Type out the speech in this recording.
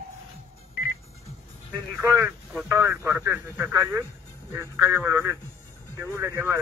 Se indicó el costado del cuartel, esta calle es calle Bolognesi, según la llamada.